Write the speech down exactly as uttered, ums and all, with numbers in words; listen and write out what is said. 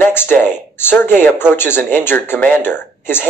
Next day, Sergei approaches an injured commander, his